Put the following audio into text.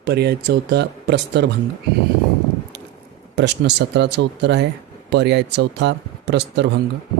पर्याय चौथा, प्रस्तरभंग. प्रश्न 17चं उत्तर आहे पर्याय चौथा, प्रस्तरभंग.